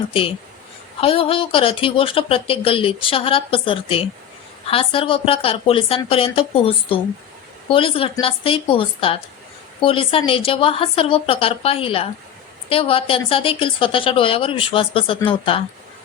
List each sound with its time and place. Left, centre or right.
0.1 s speech: left